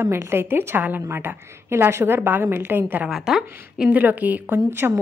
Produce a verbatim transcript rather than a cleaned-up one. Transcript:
Melt అయితే చాలన్నమాట. ఇలా sugar బాగా మెల్ట్ అయిన తర్వాత ఇందులోకి కొంచెము.